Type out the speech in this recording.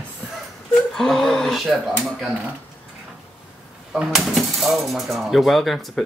I probably should, but I'm not gonna. Oh my god. You're well gonna have to put